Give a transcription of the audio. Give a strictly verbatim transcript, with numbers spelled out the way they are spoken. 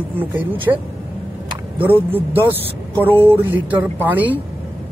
નું કર્યું છે. દરરોજનું દસ કરોડ લીટર પાણી.